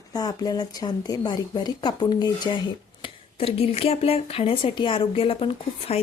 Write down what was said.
आता आपल्याला छान ते बारीक बारीक कापून घ्यायचे आहे. तर गिलके आपल्या खाण्यासाठी आरोग्याला पण खूप फायदे.